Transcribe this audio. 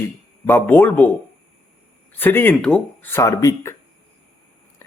বা বলবো সেটি কিন্তু সার্বিক।